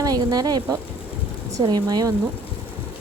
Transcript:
വൈകുന്നേരം ആയപ്പോൾ ചെറിയമ്മായി വന്നു.